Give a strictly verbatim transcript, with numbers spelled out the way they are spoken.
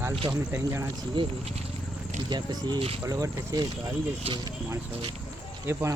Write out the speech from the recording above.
હાલ તો અમે ત્રણ જણા છીએ, બીજા પછી ફોલોવર થશે તો આવી જશે માણસો એ પણ.